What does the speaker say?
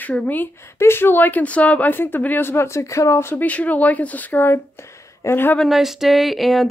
Of me. Be sure to like and sub. I think the video's about to cut off, so be sure to like and subscribe. And have a nice day, and.